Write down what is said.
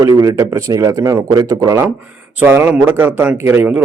வலி உள்ளிட்ட பிரச்சனைகள் எல்லாத்தையுமே நம்ம குறைத்துக் கொள்ளலாம். ஸோ அதனால் முடக்கத்தான் கீரை வந்து